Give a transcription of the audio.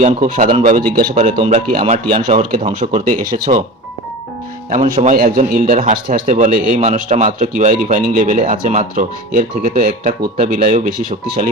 টিয়ান খুব সাধারণভাবে জিজ্ঞাসা করে, তোমরা কি আমার টিয়ান শহরকে ধ্বংস করতে এসেছো? এমন সময় একজন ইল্ডার হাসতে হাসতে বলে, এই মানুষটা মাত্র কিওয়াই রিফাইনিং লেভেলে আছে মাত্র, এর থেকে তো একটা কুত্তা বিলাইও বেশি শক্তিশালী।